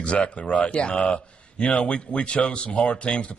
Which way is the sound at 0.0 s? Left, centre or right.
Left.